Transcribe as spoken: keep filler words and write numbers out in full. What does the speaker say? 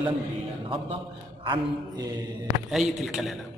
النهارده عن آية الكلالة.